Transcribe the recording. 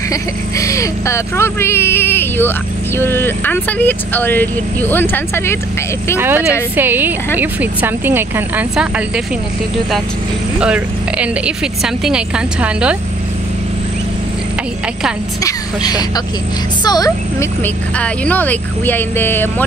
Probably you'll answer it or you won't answer it, I think. I always say if it's something I can answer, I'll definitely do that. And if it's something I can't handle, I can't, for sure. Okay, so Mick, you know, like we are in the